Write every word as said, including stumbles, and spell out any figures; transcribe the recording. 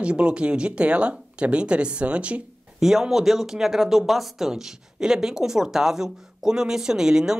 De bloqueio de tela, que é bem interessante. E é um modelo que me agradou bastante. Ele é bem confortável, como eu mencionei, ele não